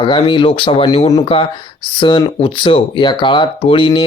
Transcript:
आगामी लोकसभा निवडणुका, सण उत्सव या काळात टोळीने.